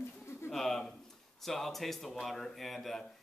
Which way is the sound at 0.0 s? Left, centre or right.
Left.